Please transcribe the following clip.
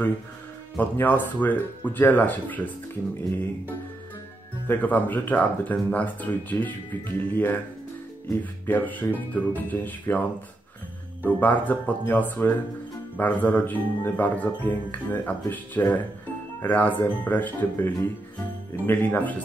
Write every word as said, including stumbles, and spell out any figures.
Podniosły, udziela się wszystkim i tego Wam życzę, aby ten nastrój dziś w Wigilię i w pierwszy i w drugi dzień świąt był bardzo podniosły, bardzo rodzinny, bardzo piękny, abyście razem wreszcie byli, mieli na wszystko.